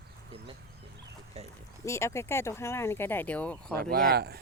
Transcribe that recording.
เห็นไหมเห็นใกล้ๆ นี่เอาใกล้ๆตรงข้างล่างนี่ก็ได้เดี๋ยวขออนุญาต แบบว่า